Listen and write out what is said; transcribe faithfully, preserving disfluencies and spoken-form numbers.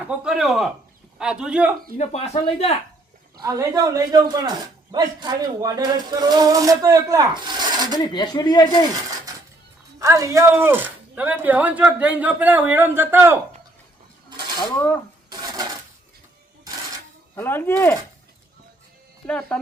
આખો કર્યો હ. આ જોજો. એને પાછળ લઈ જા. આ લઈ જાઉં, લઈ જાઉં, પણ બસ ખાલી ઓર્ડર જ કરવો હો અમને તો એકલા. અને પેલી ભેંસો લઈ જઈ. આ લઈ આવું, તમે બેહોન ચોક જઈને જો પેલા વેડમ જતા હો. હલો, હલાલજી, એટલે તમે.